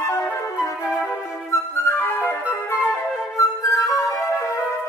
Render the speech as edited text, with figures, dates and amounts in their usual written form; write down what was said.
(no speech)